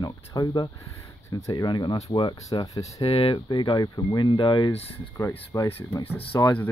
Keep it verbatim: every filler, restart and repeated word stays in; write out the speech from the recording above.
October. It's going to take you around. You've got a nice work surface here, big open windows. It's great space. It makes the size of